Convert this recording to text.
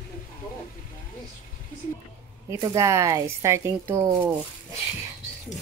Ito guys, starting to.